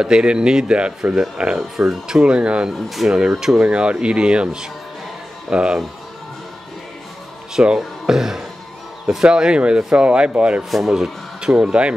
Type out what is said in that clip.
They didn't need that for tooling on, you know, they were tooling out EDMs. So the fellow, anyway, the fellow I bought it from was a tool and die.